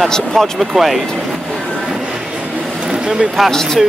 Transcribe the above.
That's Podge McQuaid. Then we pass to